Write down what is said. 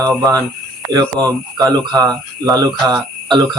আহ্বান, এরকম কালু খা, লালু খা, আলু খা।